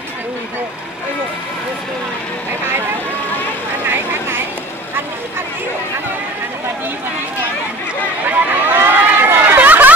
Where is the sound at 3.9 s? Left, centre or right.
Right.